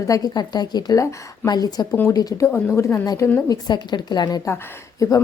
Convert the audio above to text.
ചെറുതാക്കി കട്ടാക്കിയിട്ടുള്ള മല്ലിച്ചപ്പും കൂടി ഇട്ടിട്ട് ഒന്നുകൂടി നന്നായിട്ടൊന്ന് മിക്സ് ആക്കിയിട്ട് എടുക്കലാണ് കേട്ടോ. ഇപ്പം.